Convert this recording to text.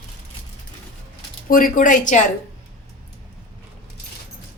పూరి కూడా ఇచ్చారు.